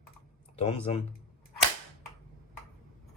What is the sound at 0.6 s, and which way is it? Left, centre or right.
Speech, centre.